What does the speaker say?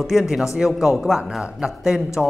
Đầu tiên thì nó sẽ yêu cầu các bạn đặt tên cho.